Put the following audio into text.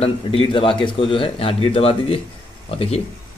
Delete दबा के इसको जो है यहाँ डिलीट दबा दीजिए और देखिए।